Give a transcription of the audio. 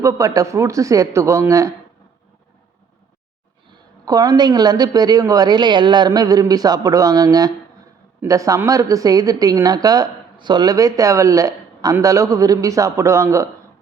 விருப்பப்பட்ட ஃப்ரூட்ஸு சேர்த்துக்கோங்க. குழந்தைங்கள்லேருந்து பெரியவங்க வரையில் எல்லாருமே விரும்பி சாப்பிடுவாங்கங்க. இந்த சம்மருக்கு செய்துட்டிங்கனாக்கா சொல்லவே தேவையில்ல, அந்த அளவுக்கு விரும்பி சாப்பிடுவாங்க.